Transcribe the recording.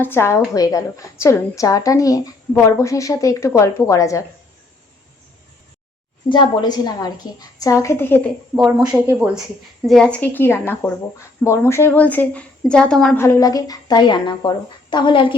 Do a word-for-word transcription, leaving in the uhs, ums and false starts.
চাও হয়ে গেল। চলুন চাটা নিয়ে বরমশাইয়ের সাথে একটু গল্প করা যাক। যা বলেছিলাম আর কি, চা খেতে খেতে বরমশাইকে বলছি যে আজকে কি রান্না করব। বরমশাই বলছে যা তোমার ভালো লাগে তাই রান্না করো। তাহলে আর কি।